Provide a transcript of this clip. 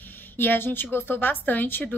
E a gente gostou bastante do